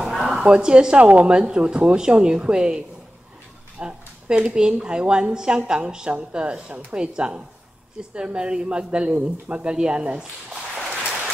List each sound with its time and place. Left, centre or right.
0.0 s a sound: centre
0.4 s a woman's voice: centre
3.8 s a woman's voice: centre